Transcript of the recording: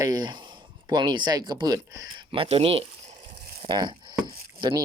พวกนี้ใส่กับพืชมาตัวนี้ ตัวนี้